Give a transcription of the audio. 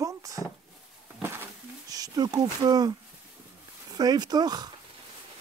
Stuk of 50.